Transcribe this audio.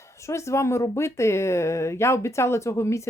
Щось з вами робити. Я обіцяла цього місяця.